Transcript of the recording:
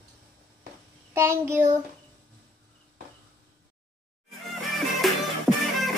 Thank you.